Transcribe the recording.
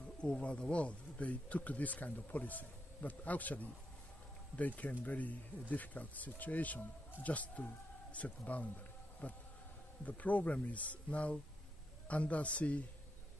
Over the world, they took this kind of policy, but actually they came very difficult situation just to set boundary. But the problem is now undersea.